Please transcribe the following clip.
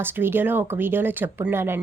Last వీడియోలో ఒక వీడియోలో చెప్పున్నానండి.